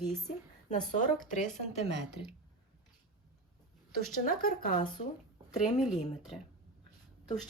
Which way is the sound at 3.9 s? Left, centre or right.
Left.